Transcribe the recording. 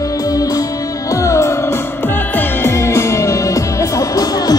好，多謝一首。